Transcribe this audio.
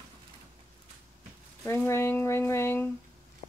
Ring, ring, ring, ring.